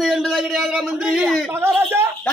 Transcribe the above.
என்பதா கிடையாது மந்திரி. மகாராஜா.